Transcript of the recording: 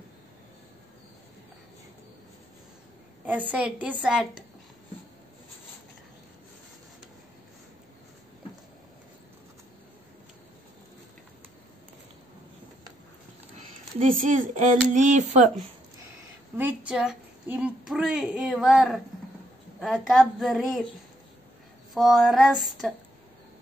SAT sat. This is a leaf which improve your vocabulary. Forest.